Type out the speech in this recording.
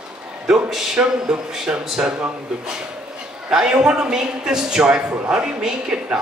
Duksham, duksham, sarvam duksham. Now you want to make this joyful. How do you make it now?